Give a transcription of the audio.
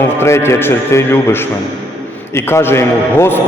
Втретє, чи ти любиш мене? І каже йому: Господи,